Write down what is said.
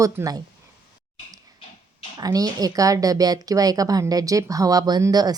होत नाही. आणि एका डब्यात किंवा एका भांड्यात जे हवा बंद.